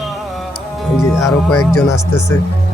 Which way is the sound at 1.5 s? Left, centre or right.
Left.